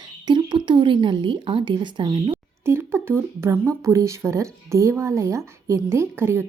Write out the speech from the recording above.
ತಿರುಪತ್ತೂರಿನಲ್ಲಿ ಆ ದೇವಸ್ಥಾನವನ್ನು ತಿರುಪತ್ತೂರ್ ಬ್ರಹ್ಮಪುರೀಶ್ವರರ್ ದೇವಾಲಯ ಎಂದೇ ಕರೆಯುತ್ತಾರೆ.